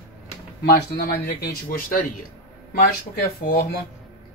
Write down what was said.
Mas não da maneira que a gente gostaria. Mas, de qualquer forma,